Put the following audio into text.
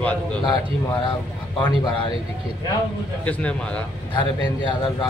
लाठी मारा, पानी भरा रहे थे खेत। किसने मारा? धर्मेंद्र यादव।